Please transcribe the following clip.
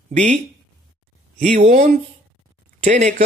B. He owns 10 acres.